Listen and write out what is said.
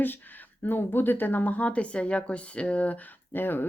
Ж, ну, будете намагатися якось.